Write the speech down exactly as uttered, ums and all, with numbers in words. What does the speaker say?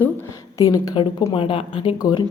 దీని కడుపు మాడ అని గోరింట.